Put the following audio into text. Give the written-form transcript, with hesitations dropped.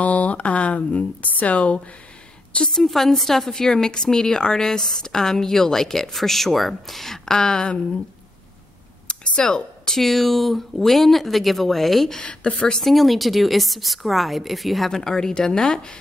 So just some fun stuff. If you're a mixed media artist, you'll like it for sure. So to win the giveaway, the first thing you'll need to do is subscribe if you haven't already done that.